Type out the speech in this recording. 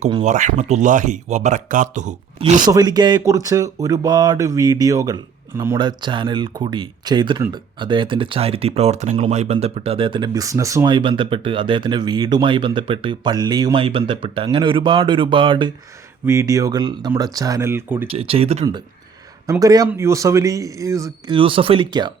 വറഹ്മത്തുള്ളാഹി വബറകാതുഹു. യൂസഫ് അലിക്കയെക്കുറിച്ച് ഒരുപാട് വീഡിയോകൾ നമ്മുടെ ചാനലിൽ കൂടി ചെയ്തിട്ടുണ്ട്. അദ്ദേഹത്തിന്റെ ചാരിറ്റി പ്രവർത്തനങ്ങളുമായി ബന്ധപ്പെട്ട്, അദ്ദേഹത്തിന്റെ ബിസിനസ്സുമായി ബന്ധപ്പെട്ട്, അദ്ദേഹത്തിന്റെ വീടുമായി ബന്ധപ്പെട്ട്, പള്ളിയുമായി ബന്ധപ്പെട്ട്, അങ്ങനെ ഒരുപാട് ഒരുപാട് വീഡിയോകൾ നമ്മുടെ ചാനലിൽ കൂടി ചെയ്തിട്ടുണ്ട്. നമുക്കറിയാം, യൂസഫ് അലിക്ക.